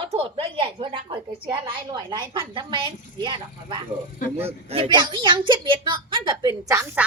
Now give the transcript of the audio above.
โทษเด้อใหญ่เพิ่นนะข่อยก็เสียหลายร้อยหลายพันทำไมเสียดอกข่อยว่า เออ เมื่อ สิไปเอาอีหยัง11เนาะมันก็เป็น33